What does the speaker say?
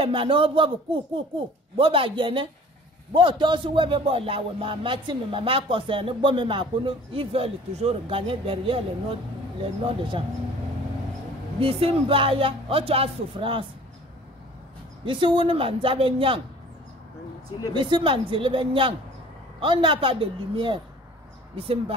Mane o bo ku ku ku, bo ba yene. Bo tosi we be bo la we ma matimi ma concerne bo me ma kunu, ils veulent toujours gagner derrière le nom des gens. Bisi mbaya, o tcha souffrance. Bisi wuni manza be nyang. Bisi manzili be nyang. On n'a pas de lumière. Bisi mbaya.